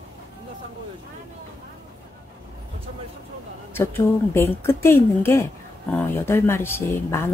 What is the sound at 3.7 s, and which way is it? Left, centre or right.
Speech, centre.